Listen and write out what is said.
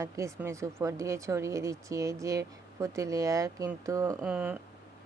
কিশমিশ উপর দিয়ে ছড়িয়ে দিচ্ছি। এই যে প্রতি লেয়ার কিন্তু।